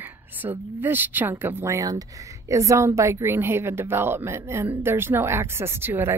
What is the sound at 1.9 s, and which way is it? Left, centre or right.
A woman's voice, right.